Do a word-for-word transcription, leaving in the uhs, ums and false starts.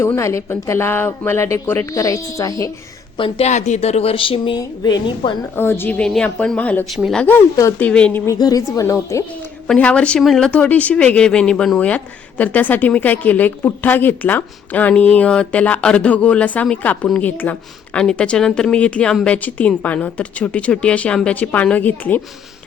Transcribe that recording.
घेऊन आले, पण त्याला मला डेकोरेट करायचंच आहे. पण त्याआधी दरवर्षी मी वेणी पण, अ, जी वेणी आपण महालक्ष्मीला घालतो ती वेणी मी घरीच बनवते. पण ह्या वर्षी म्हणलं थोडीशी वेगळी वेणी बनवूयात. तर त्यासाठी मी काय केलं, एक पुठ्ठा घेतला आणि अ, त्याला अर्ध गोल असा मी कापून घेतला आणि त्याच्यानंतर मी घेतली आंब्याची तीन पानं. तर छोटी छोटी अशी आंब्याची पानं घेतली.